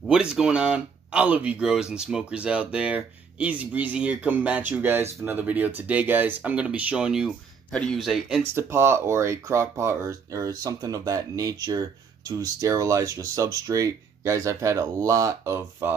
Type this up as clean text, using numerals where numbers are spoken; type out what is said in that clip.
What is going on, all of you growers and smokers out there? Easy Breezy here, coming at you guys with another video. Today, guys, I'm going to be showing you how to use a Instapot or a crock pot or something of that nature to sterilize your substrate. Guys, I've had a lot of